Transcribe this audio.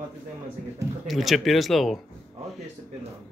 O'lchab berasizlar-ku. Ha, kesib beramiz.